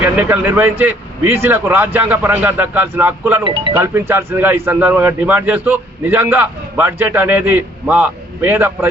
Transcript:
ఎన్నికలు నిర్వహించి బీసీలకు రాజ్యాంగ పరంగా దక్కాల్సిన హక్కులను కల్పించాల్సిందిగా ఈ సందర్భంగా డిమాండ్ చేస్తూ, నిజంగా బడ్జెట్ అనేది మా పేద